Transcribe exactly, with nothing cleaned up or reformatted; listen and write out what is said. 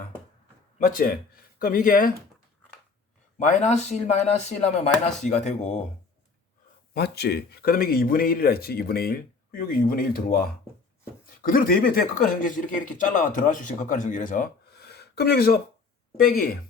맞지? 그럼 이게 마이너스 일 마이너스 일 하면 마이너스 이가 되고, 맞지? 그 다음에 이게 이분의 일이라 했지? 이분의 일. 여기 이분의 일 들어와. 그대로 대입해 돼. 극한의 성질에서 이렇게 이렇게 잘라 들어갈 수 있어. 극한의 성질에서. 그럼 여기서 빼기.